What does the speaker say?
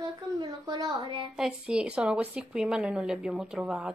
Cambiano colore. Eh sì, sono questi qui, ma noi non li abbiamo trovati.